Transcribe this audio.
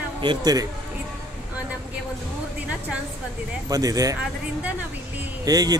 ಇರ್ತೀರಿ. ನಮಗೆ ಒಂದು 3 ದಿನ ಚಾನ್ಸ್ ಬಂದಿದೆ. ಆದ್ರಿಂದ ನಾವು ಇಲ್ಲಿ ಹೇಗೆ.